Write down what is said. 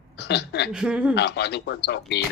ขอทุกคนโชคดี